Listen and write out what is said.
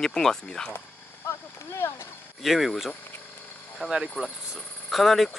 예쁜 것 같습니다. 저 블레형. 이름이 뭐죠? 카나리쿨라투스.